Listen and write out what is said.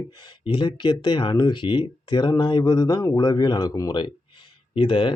இலக்கியத்தை அணுகி திறனாய்வது தான் உளவியல் அணுகுமுறை. இதை